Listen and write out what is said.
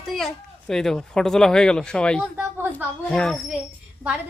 তো এই দেখো ফটো তোলা হয়ে গেল সবাই। বাবু হ্যাঁ। আসবে বাড়িতে।